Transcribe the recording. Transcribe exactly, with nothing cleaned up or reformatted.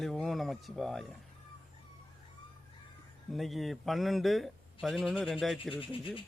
ஓம் நமச்சிவாய. இன்னைக்கு பன்னெண்டு பதினொன்று ரெண்டாயிரத்தி இருபத்தஞ்சி.